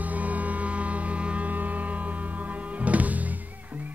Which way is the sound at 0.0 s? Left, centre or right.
Right.